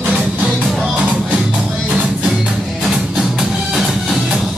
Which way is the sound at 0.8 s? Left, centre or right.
Right.